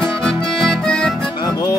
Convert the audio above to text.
Vamos.